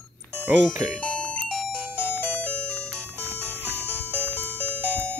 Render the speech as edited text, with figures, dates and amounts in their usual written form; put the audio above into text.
Okay.